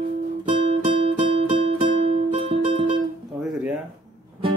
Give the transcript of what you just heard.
Entonces sería.